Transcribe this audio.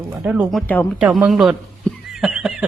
เด้อลูกหมู่เจ้า หมู่เจ้าเบิ่งโลด